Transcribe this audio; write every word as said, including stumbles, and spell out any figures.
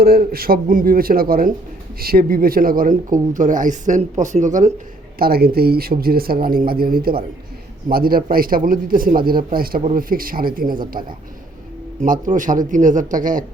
সব গুণ বিবেচনা করেন, সে বিবেচনা করেন, কবুতরে আইসেন পছন্দ করেন, তারা কিন্তু এই সবজি রেসার রানিং মাদিরা নিতে পারেন। মাদিরার প্রাইসটা বলে দিতেছি, মাদিরার প্রাইসটা পড়বে ফিক্স সাড়ে তিন হাজার টাকা, মাত্র সাড়ে তিন হাজার টাকা একটা।